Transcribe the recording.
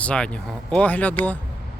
Заднього огляду.